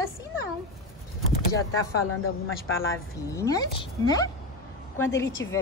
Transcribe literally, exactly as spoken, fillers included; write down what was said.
Assim não. Já tá falando algumas palavrinhas, né? Quando ele tiver